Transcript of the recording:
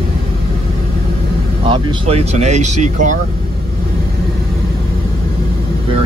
Obviously, it's an AC car. Very